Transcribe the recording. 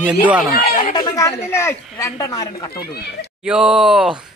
എന്തുവാണെന്ന്. യോ.